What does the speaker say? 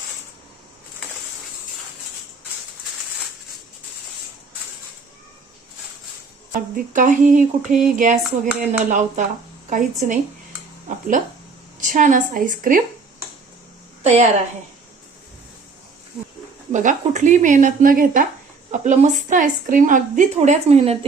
अगदी काहीही कुठेही गॅस वगैरे न लावता काहीच नाही, आपलं छान असं आईस्क्रीम तयार आहे. बघा, कुठलीही मेहनत न घेता आपलं मस्त आईस्क्रीम अगदी थोड्याच मेहनती.